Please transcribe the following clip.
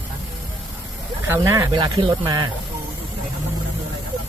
คราวหน้าเวลาขึ้นรถมา